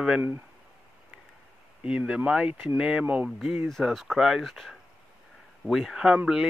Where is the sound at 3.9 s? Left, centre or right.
Centre.